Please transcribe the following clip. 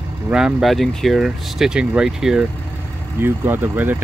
Ram badging here, stitching right here. You've got the WeatherTech.